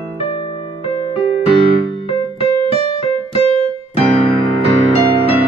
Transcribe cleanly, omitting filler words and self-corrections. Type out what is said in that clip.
(no speech)